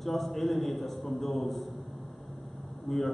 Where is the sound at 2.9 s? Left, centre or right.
Centre.